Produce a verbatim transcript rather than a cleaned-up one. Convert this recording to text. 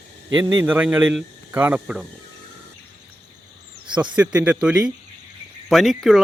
എന്നീ നിറങ്ങളിൽ കാണപ്പെടുന്നു. സസ്യത്തിൻ്റെ തൊലി പനിക്കുള്ള.